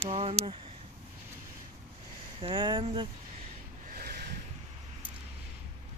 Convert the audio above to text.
On and.